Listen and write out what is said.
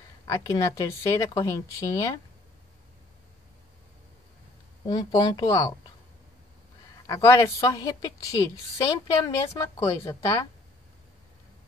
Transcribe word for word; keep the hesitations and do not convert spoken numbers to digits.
Aqui na terceira correntinha, um ponto alto. Agora é só repetir sempre a mesma coisa, tá?